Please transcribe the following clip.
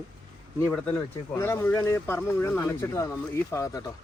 ഇനി ഇവിടെ തന്നെ വെച്ചേക്കുവാണ്. ഇന്നലെ മുഴുവൻ ഈ പറമ്പ് മുഴുവൻ നനച്ചിട്ടാണ് നമ്മൾ ഈ ഭാഗത്ത് കേട്ടോ.